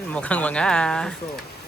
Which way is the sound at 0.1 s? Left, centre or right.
Centre.